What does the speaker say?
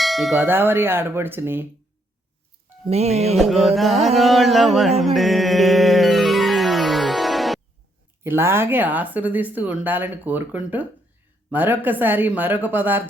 మీ గోదావరి ఆడపడుచుని. మేము గోదారోళ్ళమండి. ఇలాగే ఆశీర్వదిస్తూ ఉండాలని కోరుకుంటూ మరొకసారి మరొక పదార్థం.